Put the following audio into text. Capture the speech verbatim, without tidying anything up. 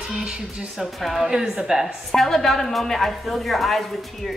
Me, she's just so proud. It was the best. Tell about a moment I filled your eyes with tears.